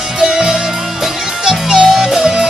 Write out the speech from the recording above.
Stand when you suffer.